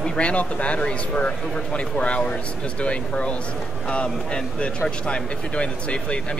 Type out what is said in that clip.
We ran off the batteries for over 24 hours just doing curls, and the charge time, if you're doing it safely, I mean,